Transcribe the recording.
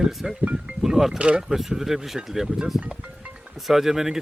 Gelirse bunu artırarak ve sürdürülebilir şekilde yapacağız. Sadece meningit.